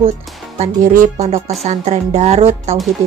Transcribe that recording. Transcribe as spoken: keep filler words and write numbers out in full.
Pendiri Pondok Pesantren Daarut Tauhiid.